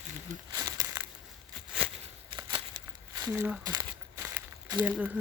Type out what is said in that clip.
แม่นบ่ เรียงเออ